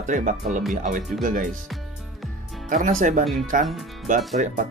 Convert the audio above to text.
Baterai bakal lebih awet juga guys. Karena saya bandingkan baterai.